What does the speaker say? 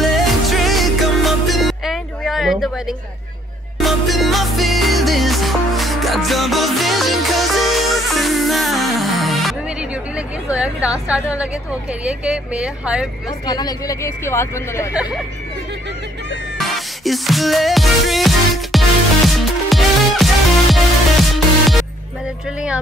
And we are at the wedding. अभी मेरी duty लगी है, जोया की डांस स्टार्ट होने लगे तो वो कह रही है कि मेरे हर गाना लगने लगे, इसकी आवाज़ बंद होने वाली है। मैं लिटरली यहाँ।